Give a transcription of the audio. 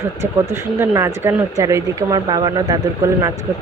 হচ্ছে, কত সুন্দর নাচ গান হচ্ছে। আর ওইদিকে আমার বাবানও দাদুর কোলে নাচ করছে।